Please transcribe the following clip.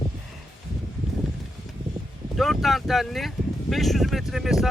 4 antenli 500 metre mesafe.